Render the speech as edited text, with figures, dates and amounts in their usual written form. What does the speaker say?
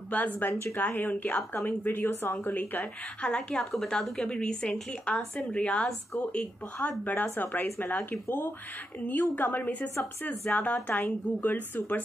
Buzz बन चुका है उनके upcoming video song को लेकर। हालांकि आपको बता दूं कि अभी रिसेंटली आसिम रियाज को एक बहुत बड़ा सरप्राइज मिला कि वो न्यू कमर में से सबसे ज़्यादा time Google super.